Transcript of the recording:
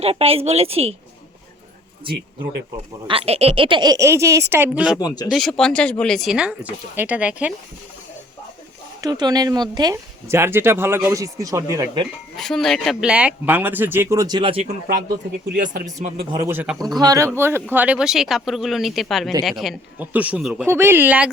Price বলেছি। জি, দুটোটাই বলা হয়েছে। এটা এই যে টাইপগুলো 250। 250 বলেছি না? এই যেটা। এটা দেখেন, টু টোনের মধ্যে। যার যেটা ভালো লাগে অবশ্যই স্ক্রিনশট দিয়ে রাখবেন। সুন্দর একটা ব্ল্যাক। বাংলাদেশের যে কোনো জেলা, যে কোনো প্রান্ত থেকে কুরিয়ার সার্ভিসের মাধ্যমে ঘরে বসে কাপড় ঘরে বসে এই কাপড়গুলো নিতে পারবেন। দেখেন কত সুন্দর, খুবই।